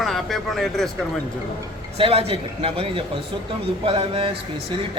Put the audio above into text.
આપે પણ એડ્રેસ કરવાની જરૂર. સાહેબ, આ જે ઘટના બની છે, પરસોત્તમ રૂપાલાને સ્પેશિયલી.